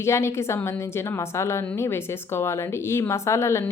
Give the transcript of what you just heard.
బిర్యానీకి సంబంధించిన మసాలాన్ని వేసేసుకోవాలండి. ఈ మసాలాలన్నీ.